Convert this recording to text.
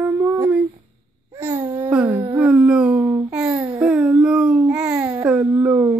Mommy. Hello. Hello. Hello.